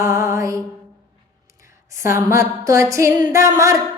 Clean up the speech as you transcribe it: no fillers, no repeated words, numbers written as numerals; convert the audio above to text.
സമത്വചിന്തമർ.